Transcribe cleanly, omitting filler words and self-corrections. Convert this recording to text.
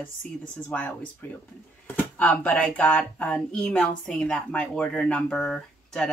See, this is why I always pre-open. But I got an email saying that my order number,